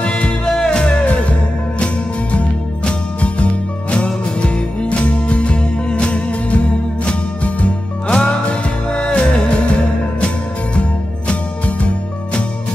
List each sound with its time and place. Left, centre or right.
0.0 s music: left
2.3 s music: left